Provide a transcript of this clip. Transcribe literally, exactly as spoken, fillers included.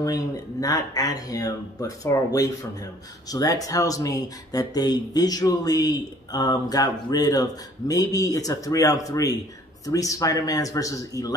Not at him, but far away from him. So that tells me that they visually um, got rid of, maybe it's a three on three, three Spider-Mans versus